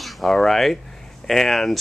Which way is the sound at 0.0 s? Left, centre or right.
Centre.